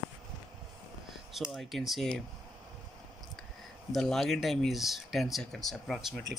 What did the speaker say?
So I can say the login time is 10 seconds approximately.